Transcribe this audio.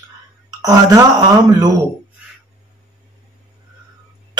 आधा आम लो।